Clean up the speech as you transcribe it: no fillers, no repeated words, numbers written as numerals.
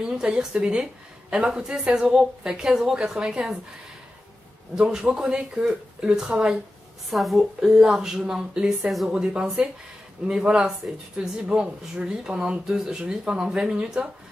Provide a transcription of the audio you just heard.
Minutes à lire cette BD, elle m'a coûté 16 €, enfin 15,95 €. Donc je reconnais que le travail, ça vaut largement les 16 € dépensés. Mais voilà, tu te dis, bon, je lis pendant 20 minutes.